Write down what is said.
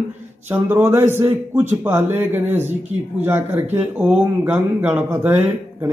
चंद्रोदय से कुछ पहले गणेश जी की पूजा करके ओम गंग गणपतये।